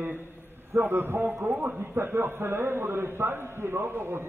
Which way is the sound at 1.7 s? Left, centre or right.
Right.